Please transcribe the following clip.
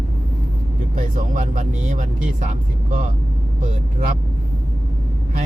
หยุดไป 2 วันวันนี้วันที่ 30 ก็เปิดรับ